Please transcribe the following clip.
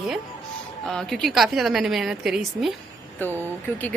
है, क्योंकि काफ़ी ज़्यादा मैंने मेहनत करी इसमें। तो क्योंकि।